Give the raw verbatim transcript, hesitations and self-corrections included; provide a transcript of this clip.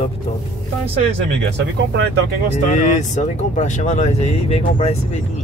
Top, top. Então é isso aí, Zé Miguel. Só vem comprar então, quem gostar, né? Isso, só vem comprar. Chama nós aí e vem comprar esse veículo.